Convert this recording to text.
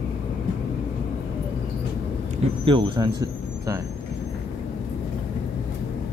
6534在。